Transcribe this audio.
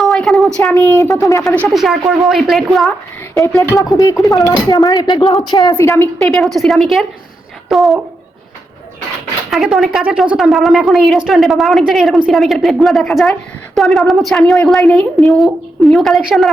তো এখানে হচ্ছে আমি প্রথমে আপনাদের সাথে শেয়ার করব এই প্লেটগুলো। এই প্লেটগুলো খুবই খুবই ভালো লাগছে আমার। এই প্লেটগুলো হচ্ছে সিরামিক টাইপের, হচ্ছে সিরামিকের। তো আগে তো অনেক কাজের চলছে, তো আমি ভাবলাম এখন এই রেস্টুরেন্টে বাবা অনেক জায়গায় এরকম সিরামিকের প্লেটগুলো দেখা যায়, তো আমি ভাবলাম হচ্ছে আমিও এগুলাই নেই, new new collection.